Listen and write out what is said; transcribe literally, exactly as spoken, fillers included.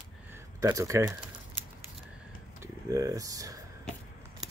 But that's okay. Do this.